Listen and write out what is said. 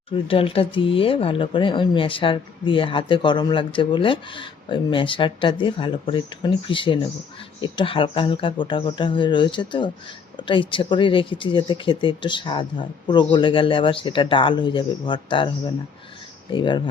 মুসুরির ডালটা দিয়ে ভালো করে ওই ম্যাশার দিয়ে, হাতে গরম লাগছে বলে ওই ম্যাশারটা দিয়ে ভালো করে একটুখানি পিষে নেব। একটু হালকা হালকা গোটা গোটা হয়ে রয়েছে তো, ওটা ইচ্ছা করেই রেখেছি যাতে খেতে একটু স্বাদ হয়। পুরো গলে গেলে আবার সেটা ডাল হয়ে যাবে, ভর্তা আর হবে না। এইবার।